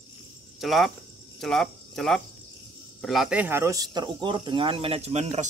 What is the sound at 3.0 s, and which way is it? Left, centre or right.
Speech, centre.